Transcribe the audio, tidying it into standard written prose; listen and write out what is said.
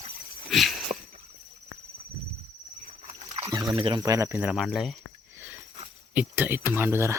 हे बघा मित्रांनो, पहिला पिंजरा मांडला आहे. इथं इथं मांडू जरा.